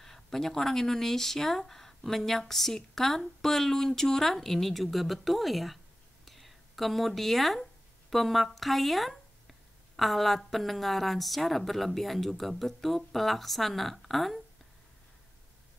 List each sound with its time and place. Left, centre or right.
0.0 s speech: centre
6.2 s a sound: centre
8.1 s speech: centre